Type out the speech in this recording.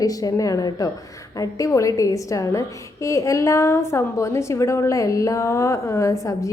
Dish തന്നെയാണ് കേട്ടോ. അടിപൊളി ടേസ്റ്റാണ്. ഈ എല്ലാ സംഭവം എന്ന് വെച്ചാൽ ഇവിടെ ഉള്ള എല്ലാ സബ്ജി.